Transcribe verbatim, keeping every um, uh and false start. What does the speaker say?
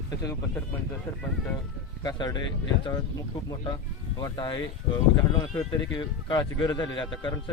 तसेच उपसरपंच, सरपंच कासार्डे यांचा खूप मोठा वाटा आहे. अ, झाड लावणं खरं तर एक काळाची गरज झालेली आहे आता, कारण.